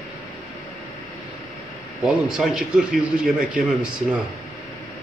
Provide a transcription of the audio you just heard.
Oğlum sanki 40 yıldır yemek yememişsin ha.